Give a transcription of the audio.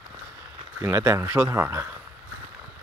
应该戴上手套了。